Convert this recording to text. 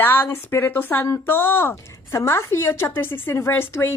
Ang Espiritu Santo. Sa Matthew chapter 16 verse 20,